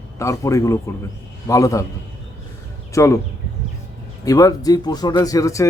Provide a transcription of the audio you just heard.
তারপর এগুলো করবেন, ভালো থাকবেন। চলো এবার যেই প্রশ্নটা সেটা হচ্ছে।